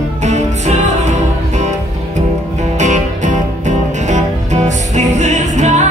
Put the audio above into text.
Two sleepless.